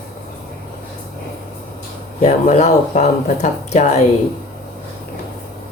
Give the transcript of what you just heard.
อยากมาเล่าความประทับใจ